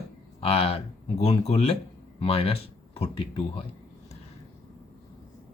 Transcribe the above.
আর গুণ করলে -42 হয়।